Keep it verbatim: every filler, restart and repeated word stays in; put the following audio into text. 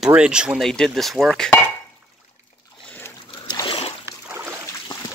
Bridge when they did this work.